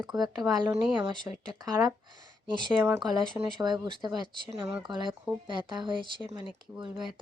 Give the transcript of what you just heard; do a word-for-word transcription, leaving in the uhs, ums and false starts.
খুব একটা ভালো নেই, আমার শরীরটা খারাপ। নিশ্চয়ই আমার গলা শুনে সবাই বুঝতে পারছেন আমার গলায় খুব ব্যথা হয়েছে, মানে কি বলবো। এত।